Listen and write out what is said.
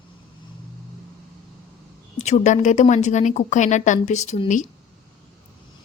చూడ్డానికైతే మంచిగానే కుక్ అయినట్టు అనిపిస్తుంది.